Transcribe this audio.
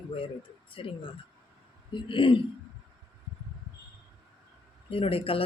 Wire இது, சரிங்களா? இதனுடைய கலர்.